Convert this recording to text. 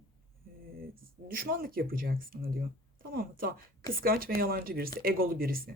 Düşmanlık yapacak sana diyor. Tamam mı? Tamam. Kıskanç ve yalancı birisi, egolu birisi.